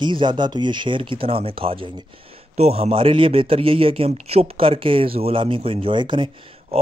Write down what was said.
की ज़्यादा तो ये शेर की तरह हमें खा जाएंगे। तो हमारे लिए बेहतर यही है कि हम चुप करके इस ग़ुलामी को एंजॉय करें।